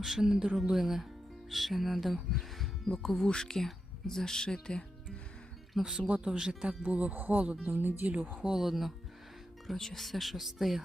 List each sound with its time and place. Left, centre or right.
0.0 s speech: centre
5.7 s speech: centre
6.0 s speech: right
6.8 s speech: right
7.1 s speech: right
8.4 s speech: centre
9.6 s speech: centre